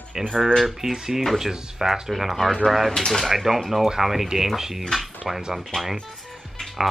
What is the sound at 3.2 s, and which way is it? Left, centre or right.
Speech, centre.